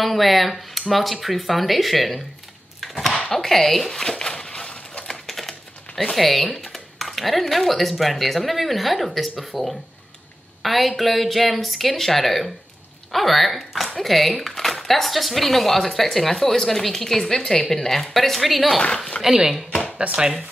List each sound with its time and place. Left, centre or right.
0.0 s speech: centre
3.3 s speech: centre
4.0 s a sound: centre
5.2 s typewriter: centre
6.1 s speech: centre
19.2 s speech: centre
20.0 s speech: right